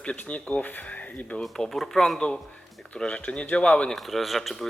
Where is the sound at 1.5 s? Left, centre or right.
Centre.